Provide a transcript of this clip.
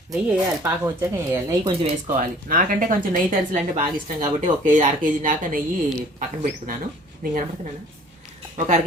నెయ్యి వేయాలి, పాకం వచ్చాక వేయాలి. నెయ్యి కొంచెం వేసుకోవాలి. నాకంటే కొంచెం నెయ్యి తరిసెలు అంటే బాగా ఇష్టం కాబట్టి ఒక కేజీ అర కేజీ దాకా నెయ్యి పక్కన పెట్టుకున్నాను. నేను కనపడుతున్నాను? ఒక అర.